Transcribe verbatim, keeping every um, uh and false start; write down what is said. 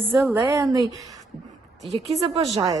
Зелений, який забажаєте.